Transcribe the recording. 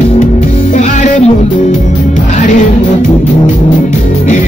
Warĩ mũndũ warĩ mũtumumu.